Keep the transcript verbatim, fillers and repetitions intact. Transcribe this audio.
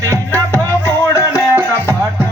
નાખો કૂડ ને કપટ.